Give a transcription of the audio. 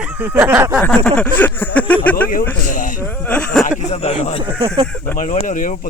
ಅಲ್ಲಿ ಹೋಗಿ ಹೇಳ್ಬೋದಲ್ಲ, ಹಾಕಿ ಸರ್ ನಮ್ಮ ಮಳವಳ್ಳಿ ಅವ್ರು ಹೇಳ್ಬೋದು.